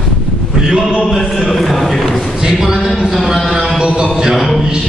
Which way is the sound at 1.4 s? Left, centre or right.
Centre.